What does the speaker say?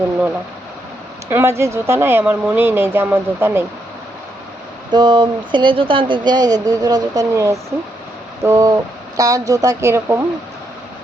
জন্য না। আমার যে জুতা নাই আমার মনেই নেই যে আমার জুতা নেই। তো ছেলের জুতা আনতে যাই যে দুই জোড়া জুতা নিয়ে আসছি। তো কার জুতা কীরকম?